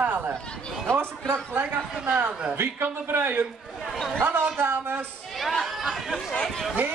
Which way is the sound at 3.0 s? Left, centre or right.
Right.